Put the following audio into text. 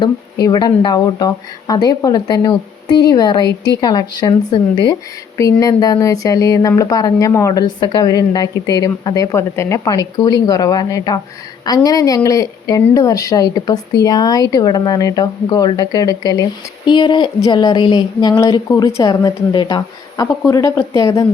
ഇവിടെ ഉണ്ടാവും കേട്ടോ. അതേപോലെ തന്നെ ഒത്തിരി വെറൈറ്റി കളക്ഷൻസ് ഉണ്ട്. പിന്നെന്താണെന്ന് വെച്ചാൽ നമ്മൾ പറഞ്ഞ മോഡൽസൊക്കെ അവർ ഉണ്ടാക്കി തരും. അതേപോലെ തന്നെ പണിക്കൂലിയും കുറവാണ് കേട്ടോ. അങ്ങനെ ഞങ്ങൾ 2 വർഷമായിട്ട് ഇപ്പോൾ സ്ഥിരമായിട്ട് ഇവിടെ നിന്നാണ് കേട്ടോ ഗോൾഡൊക്കെ എടുക്കൽ. ഈ ഒരു ജ്വല്ലറിയിൽ ഞങ്ങളൊരു കുറി ചേർന്നിട്ടുണ്ട് കേട്ടോ. അപ്പോൾ കുറിയുടെ പ്രത്യേകത.